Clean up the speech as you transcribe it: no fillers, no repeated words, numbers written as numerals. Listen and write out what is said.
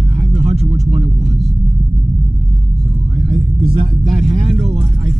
I have a hunch of which one it was. So because that handle, I